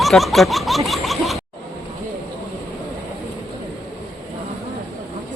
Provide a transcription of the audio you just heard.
Cut cut.